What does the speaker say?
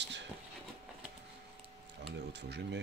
Ale otworzymy.